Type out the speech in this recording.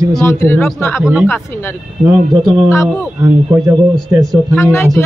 Montri rokno abono kasui narwgo. Norok jotono ang koijago stage o thangwi. Thangnai.